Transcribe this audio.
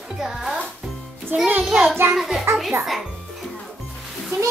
前面可以装第二个。前面。